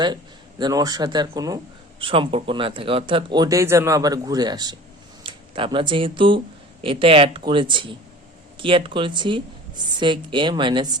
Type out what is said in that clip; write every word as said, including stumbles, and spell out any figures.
যেন ওর সাথে আর কোনো সম্পর্ক না থাকে, অর্থাৎ ওইটাই যেন আবার ঘুরে আসে। তা আমরা যেহেতু এটা অ্যাড করেছি, কি অ্যাড করেছি? সেক এ মাইনাস।